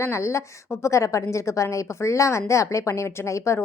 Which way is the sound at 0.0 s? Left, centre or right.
Left.